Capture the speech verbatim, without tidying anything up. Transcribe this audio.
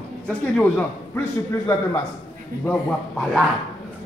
C'est ce qu'il dit aux gens. Plus sur plus, il va faire masse. Il va voir par là.